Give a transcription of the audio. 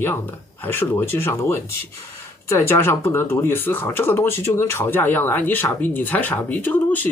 样的，还是逻辑上的问题。再加上不能独立思考，这个东西就跟吵架一样的，哎，你傻逼，你才傻逼，这个东西。